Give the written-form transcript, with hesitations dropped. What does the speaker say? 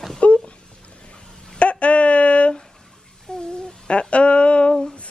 Ooh. Uh-oh. Uh-oh.